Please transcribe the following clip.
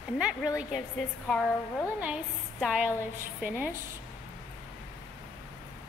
And that really gives this car a really nice stylish finish.